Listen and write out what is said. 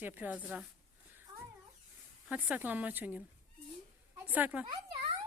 Yapıyor Azra. Hadi saklambaç oynayalım. Saklan.